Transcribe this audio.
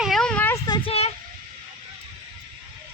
એવું મસ્ત છે.